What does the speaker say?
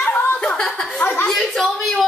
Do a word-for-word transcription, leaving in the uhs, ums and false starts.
You told me you.